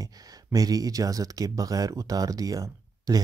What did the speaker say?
मेरी इजाज़त के बग़ैर उतार दिया।